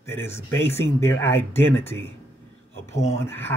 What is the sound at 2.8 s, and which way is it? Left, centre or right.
Speech, left.